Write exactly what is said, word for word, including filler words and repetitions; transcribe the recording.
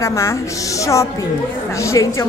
Beira-Mar Shopping. Gente, é